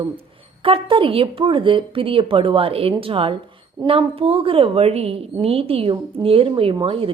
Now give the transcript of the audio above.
கர்த்தர் எப்பொழுது பிரியப்படுவார் என்றால், நாம் போகிற வழி நீதியும் நேர்மையுமாய்.